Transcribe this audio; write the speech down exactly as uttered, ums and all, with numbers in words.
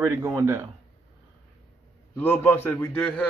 Already going down. The little bumps that we did have.